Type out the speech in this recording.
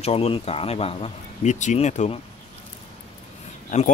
Cho luôn cá này vào đó, mít chín này thơm lắm. Em có.